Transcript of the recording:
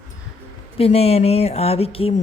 പിന്നെ ഞാൻ ആവിക്ക്.